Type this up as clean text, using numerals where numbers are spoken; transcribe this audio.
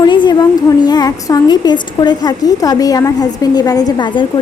মরিচ এবং ধনিয়া একসঙ্গেই পেস্ট করে থাকি, তবে আমার হাজব্যান্ড এবারে যে বাজার করে